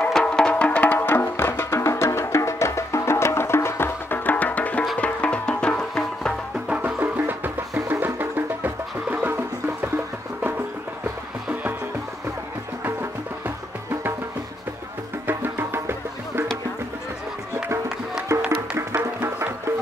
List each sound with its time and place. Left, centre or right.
0.1 s music: centre
6.7 s music: right
15.2 s music: right
18.3 s music: right